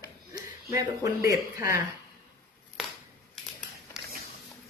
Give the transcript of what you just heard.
แม่เป็นคนเด็ดค่ะ